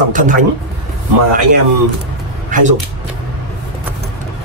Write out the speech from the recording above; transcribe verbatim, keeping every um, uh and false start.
Dòng thần thánh mà anh em hay dùng.